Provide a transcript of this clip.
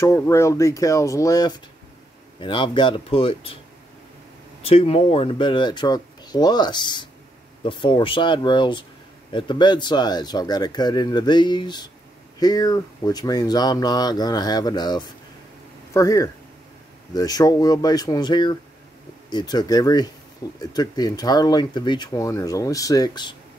Short rail decals left, and I've got to put two more in the bed of that truck plus the four side rails at the bedside. So I've got to cut into these here, which means I'm not going to have enough for here. The short wheelbase ones here, it took the entire length of each one. There's only six.